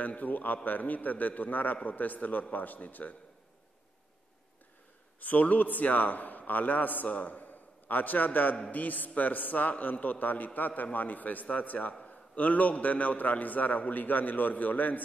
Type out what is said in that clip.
Pentru a permite deturnarea protestelor pașnice. Soluția aleasă, aceea de a dispersa în totalitate manifestația, în loc de neutralizarea huliganilor violenți,